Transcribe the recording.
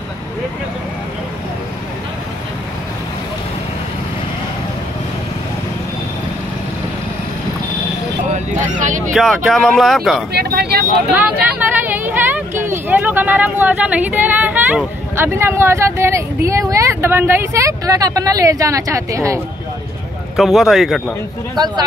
क्या क्या मामला है आपका? मामला हमारा यही है कि ये लोग हमारा मुआवजा नहीं दे रहे हैं। अभी ना मुआवजा दिए हुए दबंगई से ट्रक अपना ले जाना चाहते हैं। कब हुआ था ये घटना?